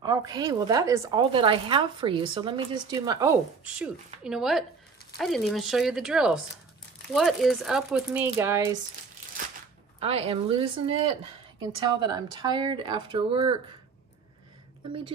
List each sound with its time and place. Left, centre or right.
0.0 s a woman's voice: centre
9.9 s a woman's voice: right